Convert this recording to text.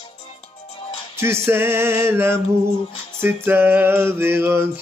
Tu sais, l'amour, c'est à Vérone.